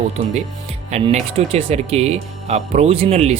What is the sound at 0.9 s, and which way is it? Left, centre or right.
Speech, right.